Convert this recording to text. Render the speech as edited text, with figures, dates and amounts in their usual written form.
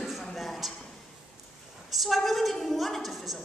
From that. So I really didn't want it to fizzle.